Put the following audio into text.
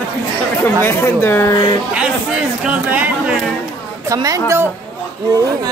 Commander. S is Commander. Commando.